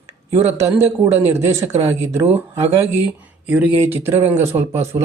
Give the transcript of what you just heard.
ಇವರ ತಂದೆ ಕೂಡ ನಿರ್ದೇಶಕರಾಗಿದ್ದರು. ಹಾಗಾಗಿ ಇವರಿಗೆ ಚಿತ್ರರಂಗ ಸ್ವಲ್ಪ ಸುಲಭ.